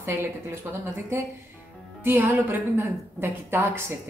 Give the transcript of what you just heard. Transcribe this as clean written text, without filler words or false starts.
Θέλετε τέλος πάντων να δείτε τι άλλο πρέπει να κοιτάξετε.